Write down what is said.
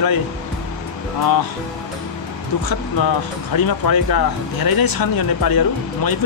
दुःखद घडीमा परेका धेरै नै छन् यो नेपालीहरू। मै।